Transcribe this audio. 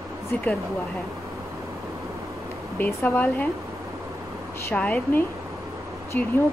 जिक्र हुआ है। बेसवाल है, शायर ने चिड़ियों।